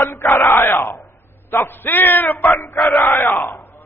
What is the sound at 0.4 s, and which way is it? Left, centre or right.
A man's voice, left.